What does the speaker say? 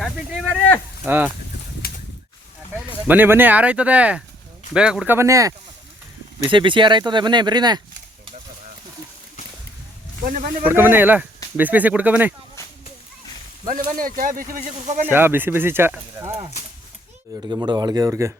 ಹಾಂ, ಬನ್ನಿ ಬನ್ನಿ, ಯಾರಾಯ್ತದೆ, ಬೇಗ ಕುಡ್ಕ ಬನ್ನಿ. ಬಿಸಿ ಬಿಸಿ ಯಾರಾಯ್ತದೆ, ಬನ್ನಿ ಬರ್ರಿನೇ. ಬನ್ನಿ ಬನ್ನಿ. ಕುಡ್ಕ ಬನ್ನಿ, ಎಲ್ಲ ಬಿಸಿ ಬಿಸಿ ಕುಡ್ಕ ಬನ್ನಿ. ಬನ್ನಿ ಬನ್ನಿ, ಚಾ ಬಿಸಿ ಬಿಸಿ ಕುಡ್ಕೊ ಬನ್ನಿ. ಚಾ ಬಿಸಿ ಬಿಸಿ ಚಾ. ಅಡುಗೆ ಮಾಡೋ ಅಡುಗೆ ಅವ್ರಿಗೆ.